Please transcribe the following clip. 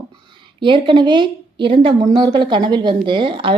ஏற்கனவே இறந்த முன்னோர்கள் கனவில் வந்து.